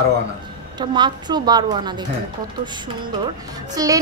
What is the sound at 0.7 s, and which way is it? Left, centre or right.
A woman's voice, centre.